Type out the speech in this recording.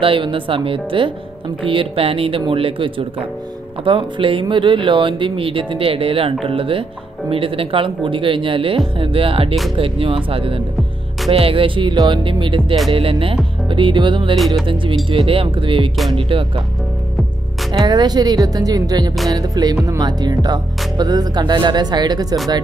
ചൂടായി വന്ന സമയത്ത് നമുക്ക് ഈ ഒരു പാൻ ഇതിന്റെ മുകളിലേക്ക് വെച്ച് കൊടുക്കാം. അപ്പം ഫ്ലെയിം ഒരു ലോന്റെയും മീഡിയത്തിന്റെ ഇടയിലാണ് കേട്ടുള്ളത്. മീഡിയത്തിനേക്കാളും കൂടി കഴിഞ്ഞാൽ ഇത് അടിയൊക്കെ കരിഞ്ഞു പോകാൻ സാധ്യതയുണ്ട്. അപ്പോൾ ഏകദേശം ഈ ലോന്റെയും മീഡിയത്തിന്റെ ഇടയിൽ തന്നെ ഒരു 20 മുതൽ 25 മിനിറ്റ് വരെ നമുക്കിത് വേവിക്കാൻ വേണ്ടിയിട്ട് വെക്കാം. ഏകദേശം ഒരു 25 മിനിറ്റ് കഴിഞ്ഞപ്പോൾ ഞാനിത് ഫ്ലെയിമിൽ നിന്ന് മാറ്റി കേട്ടോ. അപ്പോൾ ഇത് കണ്ടാലറിയാം സൈഡൊക്കെ ചെറുതായിട്ട്.